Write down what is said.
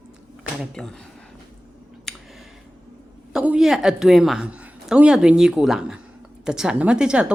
ခါရပြော3ရက်အတွင်းမှာ3ရက်အတွင်းညီကိုလာမှာတစ်ချက်နံပါတ်1ချက်။